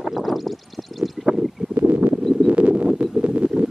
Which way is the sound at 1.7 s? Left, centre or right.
Right.